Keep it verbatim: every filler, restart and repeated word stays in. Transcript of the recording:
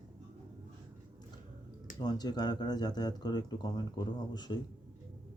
লঞ্চে কারা কারা যাতায়াত করো একটু কমেন্ট করো অবশ্যই।